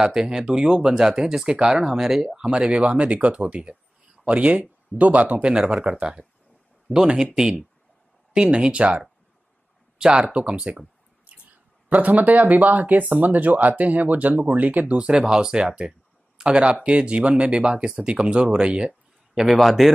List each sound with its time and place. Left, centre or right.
0.0 s speech: centre; by 5.5 s right
5.5 s speech: centre
8.3 s speech: centre
11.3 s a sound: right
11.9 s speech: right
15.0 s speech: centre
19.6 s speech: centre